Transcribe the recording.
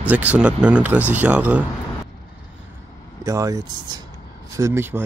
639 Jahre. Ja, jetzt filme ich mal.